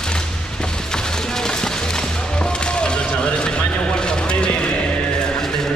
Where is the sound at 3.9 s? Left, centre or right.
Left.